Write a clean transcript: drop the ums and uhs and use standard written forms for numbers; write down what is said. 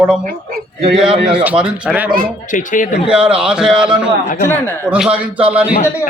ఎన్టీఆర్ని స్మరించుకోవడము, ఎన్టీఆర్ ఆశయాలను కొనసాగించాలని.